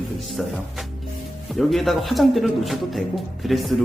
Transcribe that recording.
있어요. 여기에다가 화장대를 놓으셔도 되고 드레스룸.